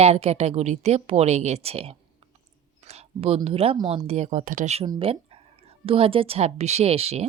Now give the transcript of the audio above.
Rare ক্যাটাগরিতে পড়ে গেছে। বন্ধুরা, মন দিয়ে কথাটা শুনবেন। 2026-এ এসে।